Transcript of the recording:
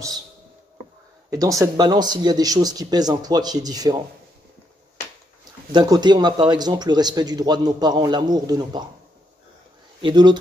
Et dans cette balance, il y a des choses qui pèsent un poids qui est différent. D'un côté, on a par exemple le respect du droit de nos parents, l'amour de nos parents. Et de l'autre